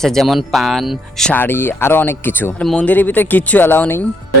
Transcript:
যেমন পান, শাড়ি, আরো অনেক কিছু। আর মন্দিরের ভিতরে কিচ্ছু অ্যালাউ নেই।